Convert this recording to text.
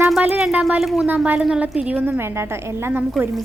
ഒന്നാം പാല്, രണ്ടാം പാല്, മൂന്നാം പാല് എന്നുള്ള തിരിവൊന്നും വേണ്ട കേട്ടോ. എല്ലാം നമുക്ക് ഒരുമിച്ച്.